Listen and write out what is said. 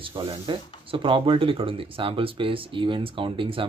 నేర్చుకోవాలంటే సో ప్రాబబిలిటీలు ఇక్కడ ఉంది, sample space, events, counting.